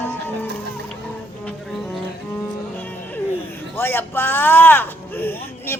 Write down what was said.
ஓயப்பா, நீ.